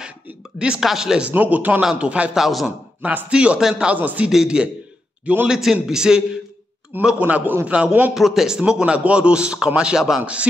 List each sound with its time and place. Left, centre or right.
0.6 s a man's voice: centre
1.3 s a man's voice: right
2.3 s a man's voice: centre
3.3 s a man's voice: right
4.0 s speech: right
4.3 s a man's voice: centre
5.2 s a man's voice: right
5.5 s a man's voice: centre
7.2 s a man's voice: right
8.1 s a man's voice: centre
8.9 s a man's voice: right
10.2 s a man's voice: right